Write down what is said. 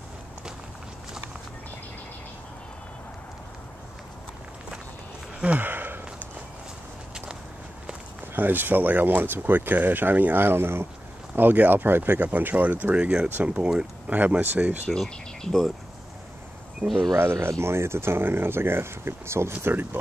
I just felt like I wanted some quick cash. I mean, I don't know. I'll probably pick up Uncharted 3 again at some point. I have my save still, but I would rather had money at the time. And I was like, yeah, fuck it, sold it for $30.